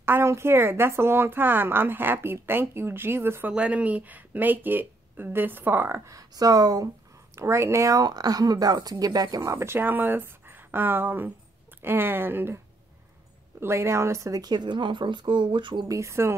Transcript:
I don't care. That's a long time. I'm happy. Thank you, Jesus, for letting me make it this far. So right now, I'm about to get back in my pajamas and lay down until the kids get home from school, which will be soon.